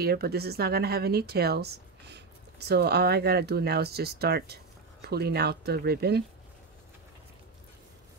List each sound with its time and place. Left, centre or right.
0.0 s speech: right